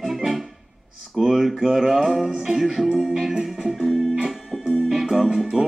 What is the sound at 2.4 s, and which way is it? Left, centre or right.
Music, centre.